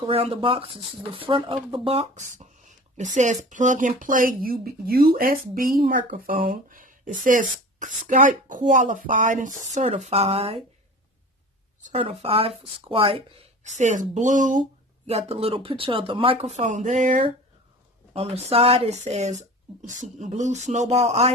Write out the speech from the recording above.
Around the box, this is the front of the box. It says plug and play USB microphone. It says Skype qualified and certified. Certified for Skype. It says blue. You got the little picture of the microphone there. On the side, it says blue snowball.